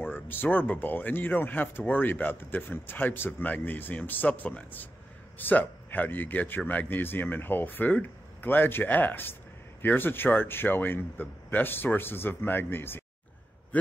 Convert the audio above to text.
More absorbable, and you don't have to worry about the different types of magnesium supplements. So, how do you get your magnesium in whole food? Glad you asked. Here's a chart showing the best sources of magnesium.